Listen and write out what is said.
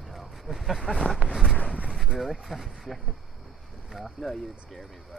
No. Really? No? No, you didn't scare me, but.